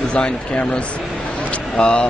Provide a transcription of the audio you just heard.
Design of cameras.